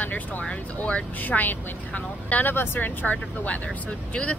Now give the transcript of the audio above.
Thunderstorms or giant wind tunnel. None of us are in charge of the weather, so do the